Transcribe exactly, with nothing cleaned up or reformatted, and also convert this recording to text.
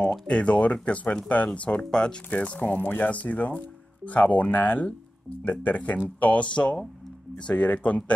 Hedor que suelta el Sour Patch, que es como muy ácido, jabonal, detergentoso, y seguiré con.